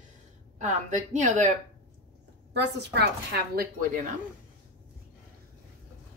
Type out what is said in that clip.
The Brussels sprouts have liquid in them.